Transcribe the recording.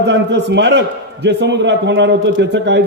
महाराजांचं स्मारक जे समुद्रात होणार होतं त्याचं काय?